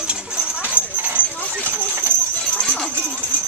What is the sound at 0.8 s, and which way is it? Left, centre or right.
Horse, left.